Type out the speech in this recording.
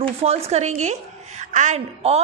True false करेंगे। And all.